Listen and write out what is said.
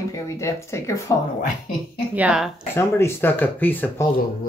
Here we did have to take your phone away. Yeah. Somebody stuck a piece of puzzle.